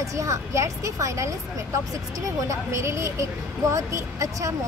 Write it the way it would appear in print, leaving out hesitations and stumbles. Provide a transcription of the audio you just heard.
जी हाँ, याट्स के फाइनलिस्ट में टॉप 60 में होना मेरे लिए एक बहुत ही अच्छा।